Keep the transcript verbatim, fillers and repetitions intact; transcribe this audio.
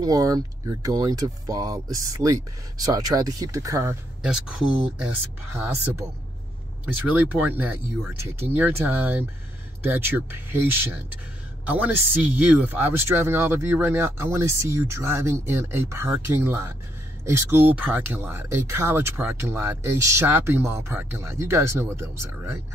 Warm, you're going to fall asleep. So I tried to keep the car as cool as possible. It's really important that you are taking your time, that you're patient. I wanna see you, if I was driving all of you right now, I wanna see you driving in a parking lot, a school parking lot, a college parking lot, a shopping mall parking lot. You guys know what those are, right?